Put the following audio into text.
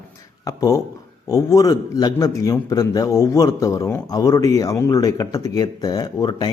அப்போது ஒவ்வொரு லக்னத்துலேயும் பிறந்த ஒவ்வொருத்தவரும் அவங்களுடைய கட்டத்துக்கு ஏற்ற ஒரு டைம்.